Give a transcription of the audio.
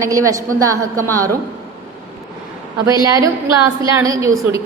വിശപ്പും ദാഹമൊക്കെ മാറും. അപ്പോൾ എല്ലാവരും ഗ്ലാസ്സിലാണ് ജ്യൂസ് കുടിക്കുക.